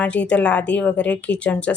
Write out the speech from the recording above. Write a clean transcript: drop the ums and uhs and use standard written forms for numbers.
माझी इथं लादी वगैरे किचनचं.